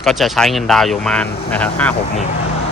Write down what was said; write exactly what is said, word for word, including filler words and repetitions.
ก็จะใช้เงินดาวน์อยู่ประมาณนะครับห้าหกหมื่น